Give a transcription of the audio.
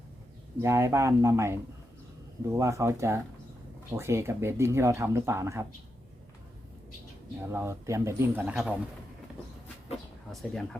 ย้ายบ้านมาใหม่ ดูว่าเขาจะ โอเคกับ bedding ที่เราทำหรือเปล่านะครับ เดี๋ยวเราเตรียม bedding ก่อนนะครับผม เอาไส้เดือนพัก